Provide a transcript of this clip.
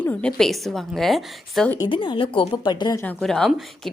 ஒன்று பேசுவாங்க. ஸோ இதனால கோபப்படுற ரகுராம்.